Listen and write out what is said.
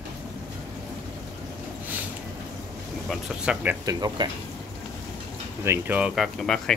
Còn xuất sắc đẹp từng góc cạnh, dành cho các bác khách.